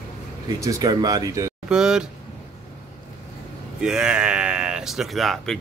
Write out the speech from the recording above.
He does go mad, he does. Bird. Yes, look at that, big